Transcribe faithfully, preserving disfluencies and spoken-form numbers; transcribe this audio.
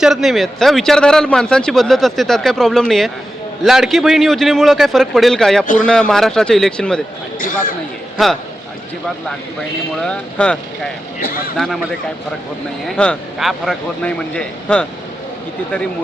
विचारत नाही मी, त्या विचारधारा माणसांची बदलत असते, त्यात काय प्रॉब्लेम नाही आहे. लाडकी बहीण योजनेमुळे काय फरक पडेल का या पूर्ण महाराष्ट्राच्या इलेक्शनमध्ये? अजिबात नाहीये. हा. अजिबात लाडकी बहिणीमुळं हा काय मतदानामध्ये काय फरक होत नाहीये. हा. का फरक होत नाही म्हणजे हा कितीतरी.